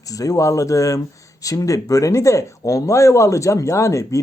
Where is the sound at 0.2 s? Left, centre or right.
Left.